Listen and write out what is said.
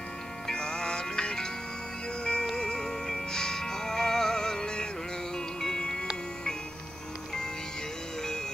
Hallelujah, hallelujah.